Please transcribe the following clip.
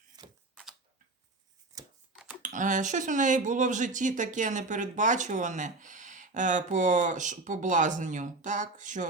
Щось у неї було в житті таке непередбачуване по блазню, так, що